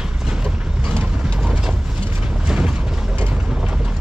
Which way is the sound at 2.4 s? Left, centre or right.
Centre.